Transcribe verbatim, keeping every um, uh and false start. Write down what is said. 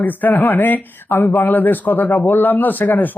পাকিস্তানে মানে আমি বাংলাদেশ কথাটা বললাম না, সেখানে।